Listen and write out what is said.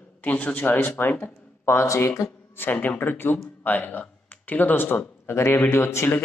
346.51 centimetre cube आएगा। ठीक है दोस्तों, अगर ये वीडियो अच्छी लगे।